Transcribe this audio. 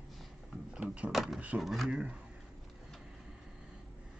Got the base over here.